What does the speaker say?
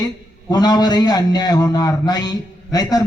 कोणावरही अन्याय होणार नाही. नाहीतर.